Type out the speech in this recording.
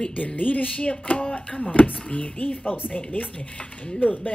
With the leadership card, come on, Spirit. These folks ain't listening. And look, but